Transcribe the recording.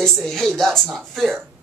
They say, hey, that's not fair.